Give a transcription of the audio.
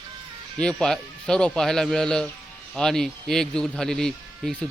हे सर्व पाहायला मिळालं आणि एकजूट झालेली ही सुद्धा.